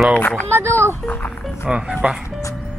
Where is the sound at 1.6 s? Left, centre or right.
Centre.